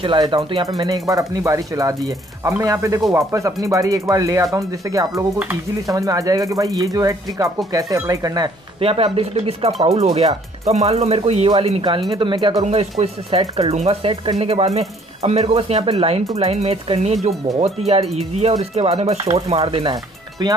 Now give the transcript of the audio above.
चला देता हूँ। तो यहाँ पे मैंने एक बार अपनी बारी चला दी है। अब मैं यहाँ पे देखो वापस अपनी बारी एक बार ले आता हूँ, जिससे कि आप लोगों को ईजिली समझ में आ जाएगा कि भाई ये जो है ट्रिक आपको कैसे अप्लाई करना है। तो यहाँ पे आप देख सकते हो कि इसका फाउल हो गया। तो अब मान लो मेरे को ये वाली निकालनी है, तो मैं क्या करूँगा, इसको इससे सेट कर लूँगा। सेट करने के बाद में अब मेरे को बस यहाँ पे line to line match करनी है, जो बहुत ही यार ईजी है, और इसके बाद में बस शॉट मार देना है। तो यहाँ